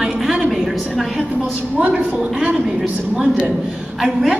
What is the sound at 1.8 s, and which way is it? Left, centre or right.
A woman's voice, right.